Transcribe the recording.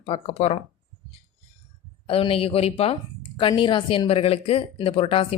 பார்க்க போகிறோம். அது இன்றைக்கி குறிப்பாக கன்னிராசி என்பர்களுக்கு இந்த புரட்டாசி.